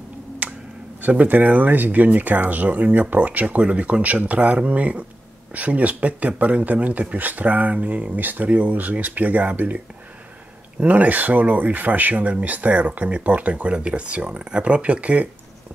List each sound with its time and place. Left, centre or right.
0.4 s a sound: right
1.0 s speech: right
10.8 s speech: right